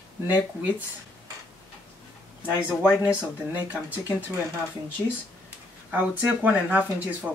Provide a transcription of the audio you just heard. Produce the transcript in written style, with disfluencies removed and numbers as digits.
Neck width, that is the wideness of the neck. I'm taking 3.5 inches. I will take 1.5 inches for